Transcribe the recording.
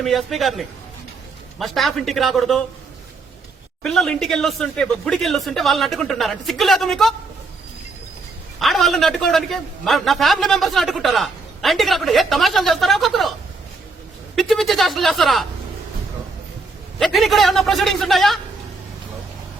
మీ SP గారిని మా staff ఇంటికి రాకూడదు, పిల్లలు ఇంటికి వెళ్ళొస్తుంటే, గుడికి వెళ్ళొస్తుంటే వాళ్ళని అడ్డుకుంటున్నారంటే సిగ్గు లేదు మీకు? ఆడవాళ్ళని అడ్డుకోవడానికి నా ఫ్యామిలీ మెంబర్స్ అడ్డుకుంటారా? నా ఇంటికి రాకుండా ఏ తమాషాలు చేస్తారా? ఒక్కొక్కరు పిచ్చి పిచ్చి చేష్టలు చేస్తారా? ఏ దీనికి కూడా ఏమన్నా ప్రొసీడింగ్స్ ఉన్నాయా?